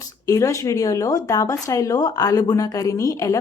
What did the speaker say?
ఈరోజు వీడియోలో దాబా స్టైల్లో ఆలు భునా కర్రీని ఎలా